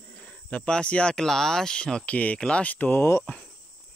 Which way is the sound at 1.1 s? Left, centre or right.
Centre.